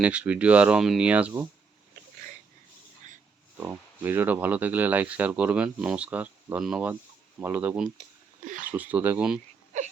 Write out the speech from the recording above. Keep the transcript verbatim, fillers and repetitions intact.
Next video আরও আমি নিয়ে আসবো। তো ভিডিওটা ভালো থাকলে লাইক শেয়ার করবেন। নমস্কার, ধন্যবাদ, ভালো থাকুন, সুস্থ থাকুন।